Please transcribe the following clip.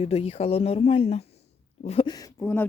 Доїхало нормально, бо вона.